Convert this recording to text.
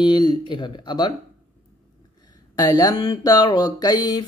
এভাবে। আবার আলাম তার কাইফা।